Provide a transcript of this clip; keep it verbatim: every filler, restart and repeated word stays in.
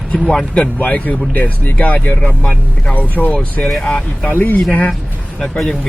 ที่เมื่อวานเกริ่นไว้คือบุนเดสลีกาเยอรมันคาลโชเซเรียอาอิตาลีนะฮะ แล้วก็ยังมี